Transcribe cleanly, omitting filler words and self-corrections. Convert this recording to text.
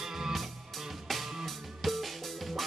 (no speech)